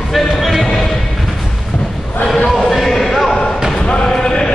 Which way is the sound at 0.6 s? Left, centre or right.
Centre.